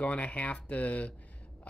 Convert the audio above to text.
Going to have to